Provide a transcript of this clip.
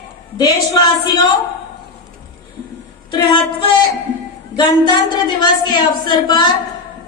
देशवासियों, 73वें गणतंत्र दिवस के अवसर पर।